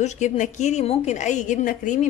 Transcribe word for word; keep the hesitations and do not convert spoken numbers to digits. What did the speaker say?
جبنه كيري، ممكن اي جبنه كريمي.